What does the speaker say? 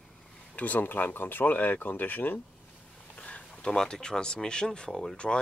Two-zone climate control, air conditioning, automatic transmission, four-wheel drive.